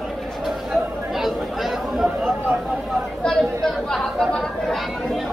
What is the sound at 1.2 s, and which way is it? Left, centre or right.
Chatter, centre.